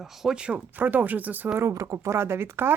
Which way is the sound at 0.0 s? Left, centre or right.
Centre.